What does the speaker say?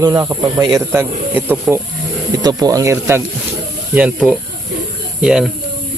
Lalo na kapag may eartag. Ito po ang eartag. Yan po. Yan.